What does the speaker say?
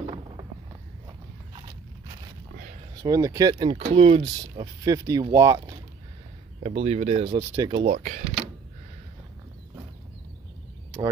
So in the kit includes a 50 watt, I believe it is. Let's take a look.